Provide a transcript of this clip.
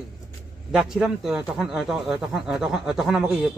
যাচ্ছিলাম তখন আমাকে ইয়ে।